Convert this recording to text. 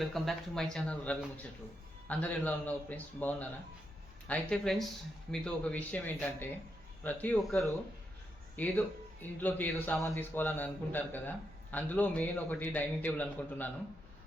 Welcome back to my channel Ravi Muchatlu. అందరూ ఎలా ఉన్నారు ఫ్రెండ్స్, బాగున్నారా? అయితే ఫ్రెండ్స్, మీతో ఒక విషయం ఏంటంటే, ప్రతి ఒక్కరూ ఏదో ఇంట్లోకి ఏదో సామాన్ తీసుకోవాలని అనుకుంటారు కదా, అందులో మెయిన్ ఒకటి డైనింగ్ టేబుల్ అనుకుంటున్నాను.